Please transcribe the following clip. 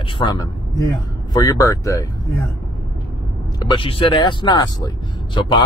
From him. Yeah. For your birthday. Yeah. But she said ask nicely. So Pop.